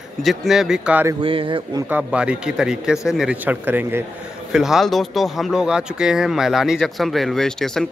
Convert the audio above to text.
जितने भी कार्य हुए हैं उनका बारीकी तरीके से निरीक्षण करेंगे। फिलहाल दोस्तों हम लोग आ चुके हैं मैलानी junction railway station.